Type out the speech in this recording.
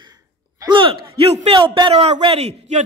Look, you feel better already. Your